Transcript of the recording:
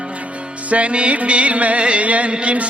Seni bilmeyen kimse.